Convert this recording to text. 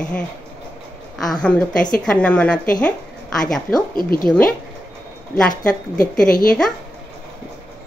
हैं। हम लोग कैसे खरना मनाते हैं, आज आप लोग वीडियो में लास्ट तक देखते रहिएगा।